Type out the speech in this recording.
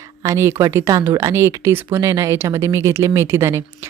आणि 1 वाटी तांदूळ आणि 1 टीस्पून आहे ना याच्यामध्ये मी घेतले मेथीदाणे.